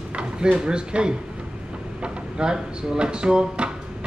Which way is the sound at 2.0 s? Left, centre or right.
Right.